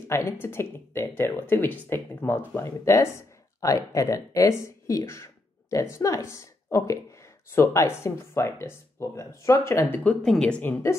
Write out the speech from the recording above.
I need to take the derivative, which is technically multiplying with S. I add an S here. That's nice. Okay, so I simplified this blockdiagram structure, and the good thing is in this